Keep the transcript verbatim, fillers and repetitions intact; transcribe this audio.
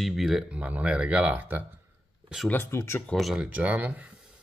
Ma non è regalata. Sull'astuccio cosa leggiamo?